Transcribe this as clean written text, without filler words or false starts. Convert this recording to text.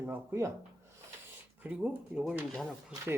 놨고요. 그리고 요걸 이제 하나 보세요.